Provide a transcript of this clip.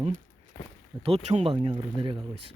도청 방향으로 내려가고 있습니다.